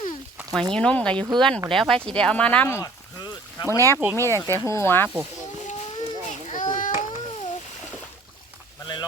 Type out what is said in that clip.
หอยหิวนมก็อยู่เฮือนผู้แล้วไผสิได้เอามานำ เบิ่งแน่ผู้มีตั้งแต่หัวผู้ มันเลย